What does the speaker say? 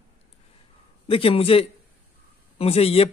देखिए मुझे ये।